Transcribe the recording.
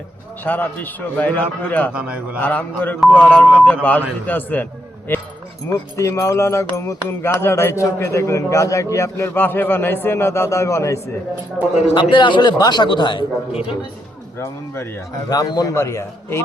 সারা বিশ্ব ভাইরাল কইরা আর আম করে গুয়াড়ার মধ্যে বাস দিতেছেন। মুফতি মাওলানা গমতুন গাজাটাই চোখে দেখলেন। গাজা কি আপনার বাপে বানাইছে না দাদা বানাইছে? আপনার আসলে বাসা কোথায়? ব্রাহ্মণবাড়িয়া। ব্রাহ্মণবাড়িয়া। এই।